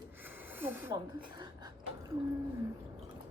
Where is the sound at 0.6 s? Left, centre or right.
Centre.